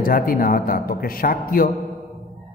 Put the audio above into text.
જાતિના હતા? તો કે શાક્ય.